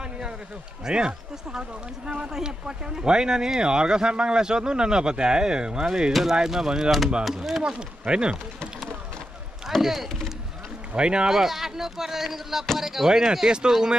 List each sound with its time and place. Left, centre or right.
0.8 s speech: centre
9.8 s speech: centre
10.9 s speech: centre